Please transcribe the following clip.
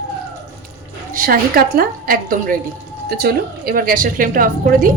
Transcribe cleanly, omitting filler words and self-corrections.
শাহি কাতলা একদম রেডি। তো চলুন এবার গ্যাসের ফ্লেমটা অফ করে দিই।